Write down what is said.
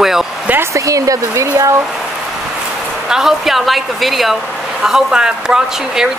Well, that's the end of the video. I hope y'all liked the video. I hope I brought you everything.